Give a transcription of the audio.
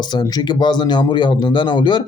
Çünkü bazen yağmur yağdığında ne oluyor?